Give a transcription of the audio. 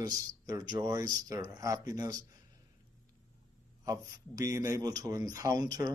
Their joys, their happiness of being able to encounter.